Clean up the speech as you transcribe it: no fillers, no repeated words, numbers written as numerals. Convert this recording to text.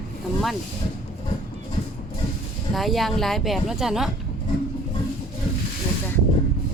น้ำมัน หลายอย่างหลายแบบเนาะจ้ะเนาะ นี่จ้ะ